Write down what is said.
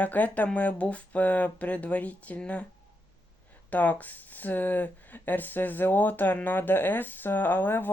Ракетами був предварительно. Так, з РСЗО Торнадо С, але.